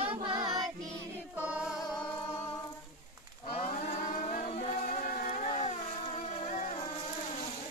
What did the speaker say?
মাটির পথ।